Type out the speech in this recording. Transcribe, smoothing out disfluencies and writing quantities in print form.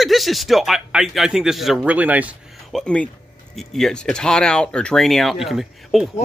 This is still, I think this is a really nice, I mean, yeah, it's hot out or it's rainy out. You can be, oh,